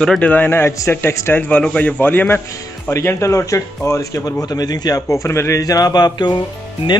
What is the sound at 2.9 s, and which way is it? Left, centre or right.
A man's voice, left.